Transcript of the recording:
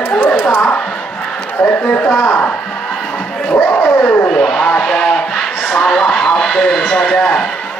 Vendetta. Oh, ada salah hampir saja.